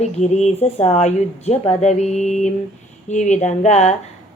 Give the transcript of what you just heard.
గిరీశ సాయుధ్య పదవీం. ఈ విధంగా.